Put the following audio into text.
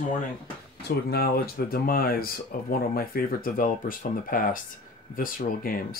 Morning to acknowledge the demise of one of my favorite developers from the past, Visceral Games.